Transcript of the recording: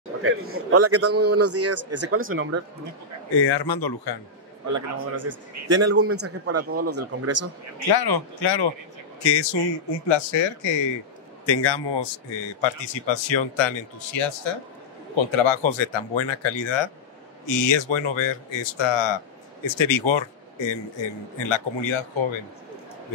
Okay. Hola, ¿qué tal? Muy buenos días. ¿Cuál es su nombre? Armando Luján. Hola, ¿qué tal? Muy buenos días. ¿Tiene algún mensaje para todos los del Congreso? Claro, claro, que es un placer que tengamos participación tan entusiasta, con trabajos de tan buena calidad, y es bueno ver este vigor en la comunidad joven.